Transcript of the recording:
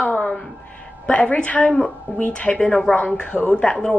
But every time we type in a wrong code, that little